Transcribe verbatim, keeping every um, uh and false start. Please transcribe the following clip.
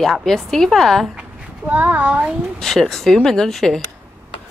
The happiest Eva. Why? She looks fuming, doesn't she?